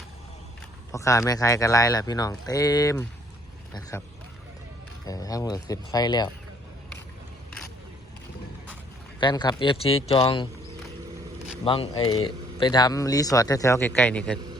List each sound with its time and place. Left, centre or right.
0.9 s speech: centre
5.0 s speech: centre
9.2 s speech: centre
11.6 s speech: centre